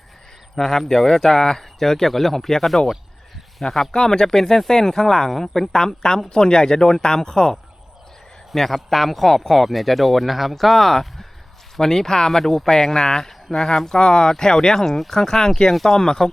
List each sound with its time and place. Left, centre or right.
0.6 s speech: centre
8.5 s speech: centre
11.8 s speech: centre
14.8 s speech: centre
15.3 s speech: left
15.7 s speech: centre
16.0 s speech: centre